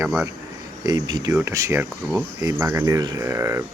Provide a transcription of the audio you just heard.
আমার এই ভিডিওটা শেয়ার করব। এই বাগানের।